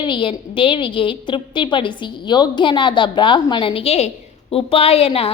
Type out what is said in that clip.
ದೇವಿಗೆ ತೃಪ್ತಿಪಡಿಸಿ ಯೋಗ್ಯನಾದ ಬ್ರಾಹ್ಮಣನಿಗೆ ಉಪಾಯನ.